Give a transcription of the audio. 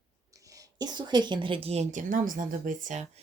Із сухих інгредієнтів нам знадобиться